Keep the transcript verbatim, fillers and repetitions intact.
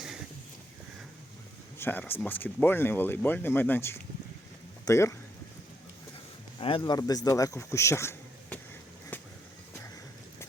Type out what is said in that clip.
Ще раз, баскетбольний, волейбольний майданчик. Тир. Едвард десь далеко в кущах.